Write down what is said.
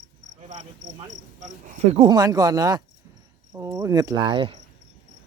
ไปบ้านไปกูมันกัน ไปกู้มันก่อนนะ โอ้ยเงือดไหลาย